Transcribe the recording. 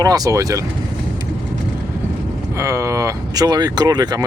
Збрасуватель. Чоловік кроликами.